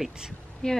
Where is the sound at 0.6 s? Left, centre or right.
Centre.